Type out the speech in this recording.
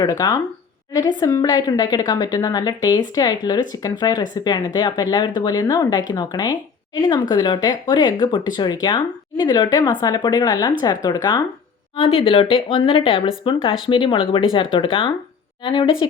കൊടുക്കാം. വളരെ സിമ്പിളായിട്ട് ഉണ്ടാക്കിയെടുക്കാൻ പറ്റുന്ന നല്ല ടേസ്റ്റി ആയിട്ടുള്ളൊരു ചിക്കൻ ഫ്രൈ റെസിപ്പിയാണിത്. അപ്പോൾ എല്ലാവരും ഇതുപോലെ ഒന്ന് ഉണ്ടാക്കി നോക്കണേ. ഇനി നമുക്കിതിലോട്ട് ഒരു എഗ്ഗ് പൊട്ടിച്ചൊഴിക്കാം. ഇനി ഇതിലോട്ട് മസാലപ്പൊടികളെല്ലാം ചേർത്ത് കൊടുക്കാം. ആദ്യം ഇതിലോട്ട് 1.5 ടേബിൾ സ്പൂൺ കാശ്മീരി മുളക് പൊടി ചേർത്ത് കൊടുക്കാം. ഞാനിവിടെ